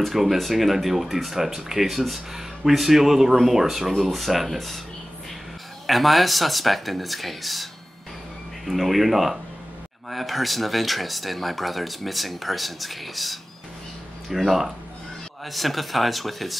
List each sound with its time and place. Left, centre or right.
0.1 s speech: centre
5.9 s speech: centre
8.6 s speech: centre